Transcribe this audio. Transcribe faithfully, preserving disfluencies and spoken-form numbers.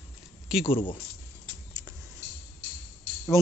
কি করব? এবং।